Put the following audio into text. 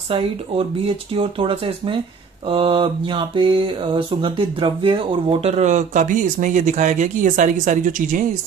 और BHT और थोड़ा सा इसमें यहाँ पे सुगंधित द्रव्य और वाटर का भी इसमें ये दिखाया गया कि ये सारी की सारी जो चीजें।